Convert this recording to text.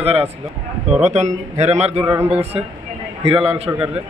যারা আছিল, তো রতন হেরে মারধর আরম্ভ করছে হিরালাল সরকারের।